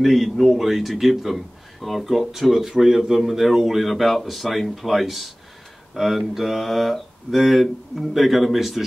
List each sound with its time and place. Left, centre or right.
0.0 s a man's voice: centre